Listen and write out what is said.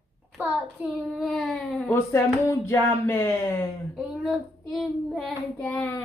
Osemudiame.